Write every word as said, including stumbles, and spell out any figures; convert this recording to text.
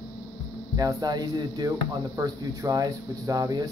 Now it's not easy to do on the first few tries, which is obvious.